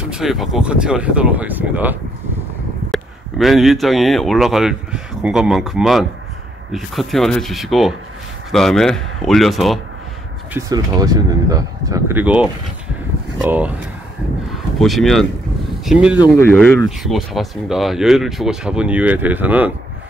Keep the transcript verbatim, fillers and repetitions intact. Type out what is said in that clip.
촘촘히 바꿔 커팅을 하도록 하겠습니다. 맨 위에 장이 올라갈 공간만큼만 이렇게 커팅을 해 주시고 그 다음에 올려서 피스를 박으시면 됩니다. 자, 그리고 어, 보시면 십 밀리미터 정도 여유를 주고 잡았습니다. 여유를 주고 잡은 이유에 대해서는